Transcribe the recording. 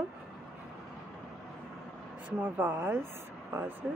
Some more vases.